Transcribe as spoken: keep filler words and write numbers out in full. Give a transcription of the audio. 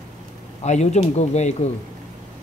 아, 요즘 그 왜 그.